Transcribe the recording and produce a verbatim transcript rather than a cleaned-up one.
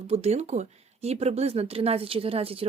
В будинку їй приблизно тринадцять-чотирнадцять.